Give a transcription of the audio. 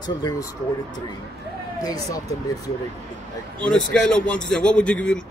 To lose 4-3, based off the midfielder. On a scale of 1 to 10, what would you give him?